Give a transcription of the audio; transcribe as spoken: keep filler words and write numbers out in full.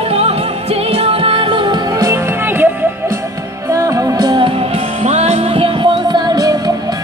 只有那路还有高歌，满天黄沙掠过。